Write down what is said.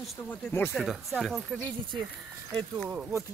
Что вот эта Может, сюда? Цапалка, видите, эту вот.